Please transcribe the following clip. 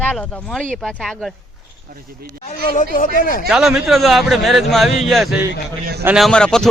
ચાલો તો મળીએ પાછા આગળ. ચાલો મિત્રો, તો આપણે મેરેજમાં આવી ગયા છે અને અમારા પથુ.